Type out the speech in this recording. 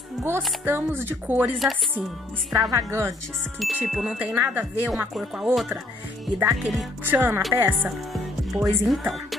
Gostamos de cores assim, extravagantes, que tipo, não tem nada a ver uma cor com a outra e dá aquele tchan na peça. Pois então.